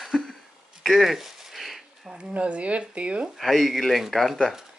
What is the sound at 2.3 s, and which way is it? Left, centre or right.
Speech, right.